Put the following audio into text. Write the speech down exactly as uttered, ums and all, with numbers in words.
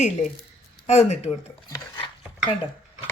ഇല്ലേ, അതൊന്ന് ഇട്ട് കൊടുത്തു. കണ്ടോ?